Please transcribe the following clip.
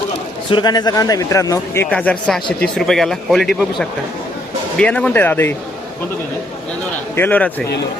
सुरगाण्याचा कांदा आहे मित्रांनो, 1630 रुपये गेला. क्वालिटी बघू शकता. बियाणं कोणतं आहे दादा हे? येलोराचं आहे.